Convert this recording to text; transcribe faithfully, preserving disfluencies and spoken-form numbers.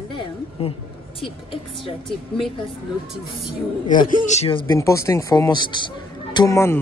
Them, tip, extra tip, make us notice you. Yeah, she has been posting for almost two months.